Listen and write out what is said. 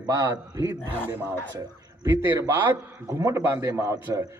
बाद भीत बांधेम आवच, भीतेर बाद घुमट बांधेम आवच।